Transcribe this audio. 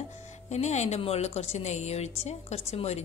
ഇനി അതിന്റെ മുകളിൽ കുറച്ച് നെയ്യൊഴിച്ച് കുറച്ച്.